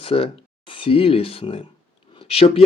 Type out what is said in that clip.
Цілісним. Щоб